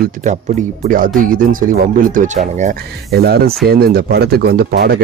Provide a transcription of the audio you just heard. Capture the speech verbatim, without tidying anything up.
இழுத்துட்டு அப்படி இப்படி அது இதுன்னு சொல்லி வம்பு இழுத்து வச்சானுங்க. எல்லாரும் சேர்ந்து இந்த படத்துக்கு வந்து பாட.